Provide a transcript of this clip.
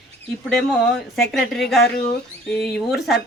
ఇప్పుడేమో సెక్రటరీ గారు, ఈ ఊరు.